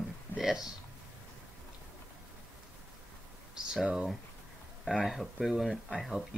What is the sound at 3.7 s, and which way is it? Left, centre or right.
Speech, centre.